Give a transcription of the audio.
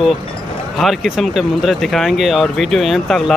हर किस्म के मुंदरे दिखाएंगे और वीडियो एंड तक।